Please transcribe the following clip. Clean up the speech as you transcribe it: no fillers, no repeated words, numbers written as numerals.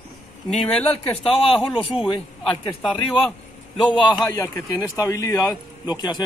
Nivela al que está abajo, lo sube, al que está arriba lo baja y al que tiene estabilidad lo que hace.